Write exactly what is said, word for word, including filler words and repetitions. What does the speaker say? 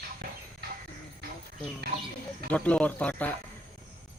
దొట్లవారి తోట.